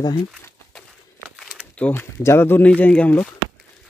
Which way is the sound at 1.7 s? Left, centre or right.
Centre.